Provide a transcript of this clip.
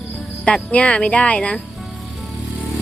ตัดหญ้าไม่ได้นะ